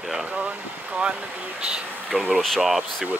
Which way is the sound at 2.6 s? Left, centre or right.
Centre.